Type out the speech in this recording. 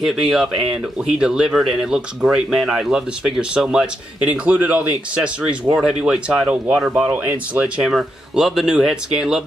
Hit me up, and he delivered, and it looks great, man. I love this figure so much. It included all the accessories, World Heavyweight title, water bottle, and sledgehammer. Love the new head scan. Love